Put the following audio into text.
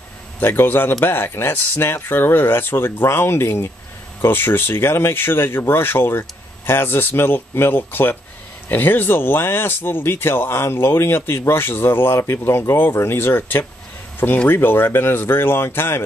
that goes on the back, and that snaps right over there. That's where the grounding goes through. So you got to make sure that your brush holder has this middle clip. And here's the last little detail on loading up these brushes that a lot of people don't go over, and these are a tip from the rebuilder. I've been in this a very long time.